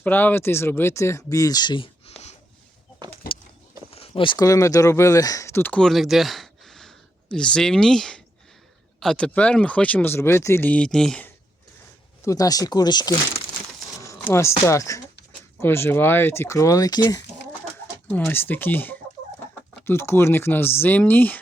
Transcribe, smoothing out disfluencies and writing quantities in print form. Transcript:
Справити і зробити більший. Ось коли ми доробили тут курник, де зимній, а тепер ми хочемо зробити літній. Тут наші курочки ось так оживають і кролики. Ось такий. Тут курник у нас зимній.